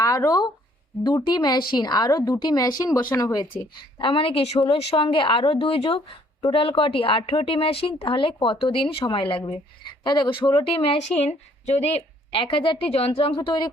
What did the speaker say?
আরও দুটি মেশিন বসানো হয়েছে। তার মানে কি 16-র সঙ্গে আরও 2 যোগ, টোটাল কটি? 18টি মেশিন। তাহলে কতদিন সময় লাগবে? তাহলে দেখো 16টি মেশিন যদি 1000টি যন্ত্রাংশ তৈরি।